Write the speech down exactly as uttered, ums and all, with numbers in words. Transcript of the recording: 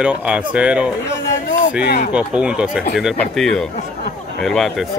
cero a cero, cinco puntos, se extiende el partido. El bate.